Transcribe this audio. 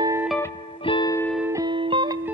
(no speech)